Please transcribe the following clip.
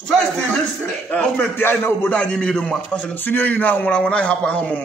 First in history, gọọmenti anyị na obodo anyị mmiri mma si n'ihi na nwụrụ anwụ naghị hapụ anụ ọmụmụ.